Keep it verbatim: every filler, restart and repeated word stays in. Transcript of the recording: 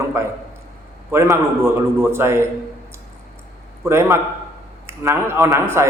ลงไป ผู้ใดมักลูกโดดก็ลูกโดดใส่ ผู้ใดมัก หนังเอาหนังใส่